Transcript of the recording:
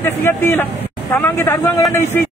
200ක් දීලා තමන්ගේ දරුවන් හොයන්න.